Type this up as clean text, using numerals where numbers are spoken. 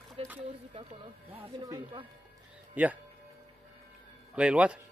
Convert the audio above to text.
Vezi că e urzică acolo. Vine mai încoa. Ia. L-ai luat?